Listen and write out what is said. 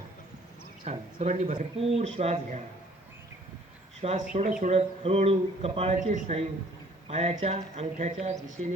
छान, सर्वांनी भरपूर श्वास घ्या. श्वास सोडत सोडत हळूहळू कपाळाचे स्नायू पायाच्या अंगठ्याच्या दिशेने.